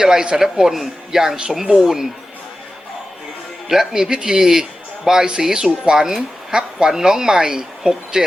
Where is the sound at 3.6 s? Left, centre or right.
Centre.